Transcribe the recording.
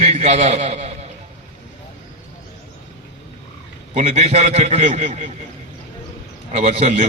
నీటికి ఆధారం. కొన్ని దేశాల చెట్లు లేవు, అక్కడ వర్షాలు లేవు.